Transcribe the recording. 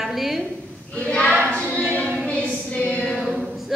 W. Good afternoon, Miss Liu.